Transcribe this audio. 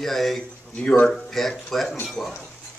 New York PAC Platinum Club.